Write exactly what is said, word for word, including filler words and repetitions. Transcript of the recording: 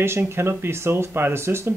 Cannot be solved by the system.